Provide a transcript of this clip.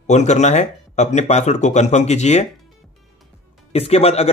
On करना है, अपने पासवर्ड को कंफर्म कीजिए। इसके बाद अगर